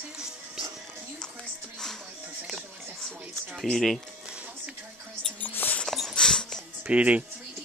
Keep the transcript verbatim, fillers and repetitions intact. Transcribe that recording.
Petey. Petey.